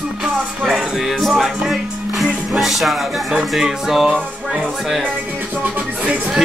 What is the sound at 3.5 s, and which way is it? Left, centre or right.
Speech, centre.